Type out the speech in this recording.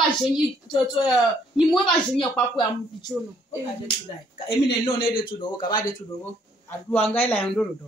Zhenyi to nyi mo ba zhenyi kpakpo ya mu bichono. Emi ne no ne de tu do ka ba de tu do. Aduwa nga ila yandoro do.